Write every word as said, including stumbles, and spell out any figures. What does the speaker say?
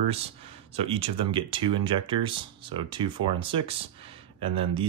So each of them get two injectors, so two, four, and six. And then these